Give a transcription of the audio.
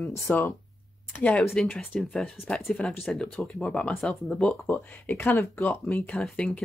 So yeah, it was an interesting first perspective, and I've just ended up talking more about myself than the book, but it kind of got me kind of thinking.